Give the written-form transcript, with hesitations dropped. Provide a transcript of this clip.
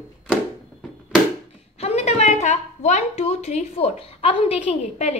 हमने दबाया था 1 2 3 4। अब हम देखेंगे पहले।